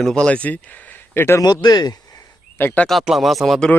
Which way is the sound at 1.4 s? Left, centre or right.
Left.